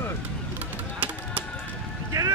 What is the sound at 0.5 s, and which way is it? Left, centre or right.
Music, right.